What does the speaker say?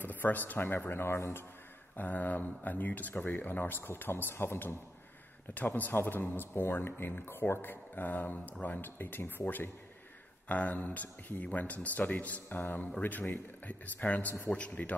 For the first time ever in Ireland, a new discovery of an artist called Thomas Hovenden. Now, Thomas Hovenden was born in Cork around 1840, and he went and studied. Originally, his parents unfortunately died.